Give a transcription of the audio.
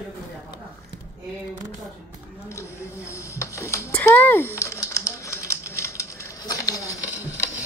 10.